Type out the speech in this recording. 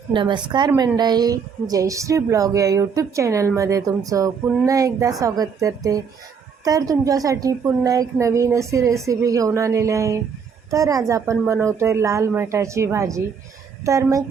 नमस्कार मंडळी, जयश्री ब्लॉग या यूट्यूब चॅनलमध्ये तुमचं पुन्हा एकदा स्वागत करते. तर तुमच्यासाठी पुन्हा एक नवीन अशी रेसिपी घेऊन आलेली आहे. तर आज आपण बनवतोय लाल मटाची भाजी. तर मग.